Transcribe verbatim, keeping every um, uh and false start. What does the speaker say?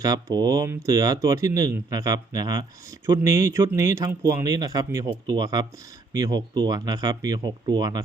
ครับผมเสือตัวที่หนึ่งนะครับนะฮะชุดนี้ชุดนี้ทั้งพวงนี้นะครับมี หก ตัวครับมี หก ตัวนะครับมี หก ตัวนะ